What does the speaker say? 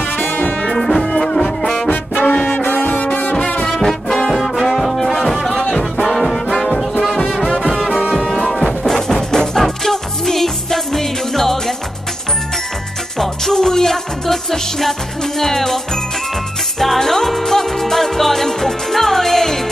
Babcio z miejsca zmylił nogę, poczuł, jak go coś natchnęło. Stanął pod balkonem, huknął jej.